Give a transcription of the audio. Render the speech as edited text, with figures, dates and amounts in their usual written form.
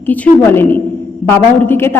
কিছুই বলেনি। বাবা ওর দিকে।